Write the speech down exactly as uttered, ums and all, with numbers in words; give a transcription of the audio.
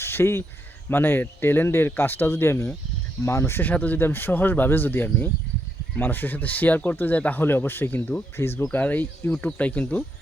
সেই মানে ট্যালেন্টের কাজটা যদি আমি মানুষের সাথে যদি আমি সহজভাবে যদি আমি মানুষের সাথে শেয়ার করতে যাই, তাহলে অবশ্যই কিন্তু ফেসবুক আর এই ইউটিউবটাই কিন্তু।